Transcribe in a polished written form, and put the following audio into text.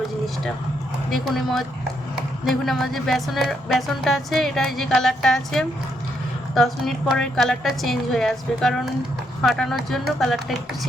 জিনিসটা। দেখুন আমার যে বেসনটা আছে, এটা যে কালারটা আছে, 10 মিনিট পরে কালারটা চেঞ্জ হয়ে আসবে, কারণ ফাটানোর জন্য কালারটা একটু।